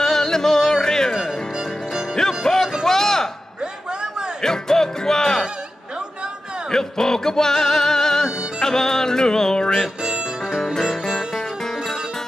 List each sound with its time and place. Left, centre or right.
0.0 s music: centre
2.1 s music: centre
2.8 s a sound: centre
4.4 s music: centre
6.7 s music: centre